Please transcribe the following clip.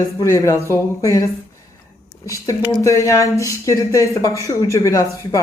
Buraya biraz dolgu koyarız. İşte burada yani diş gerideyse bak şu ucu biraz fiber.